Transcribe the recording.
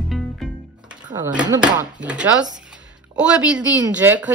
Kalanını bantlayacağız. Olabildiğince.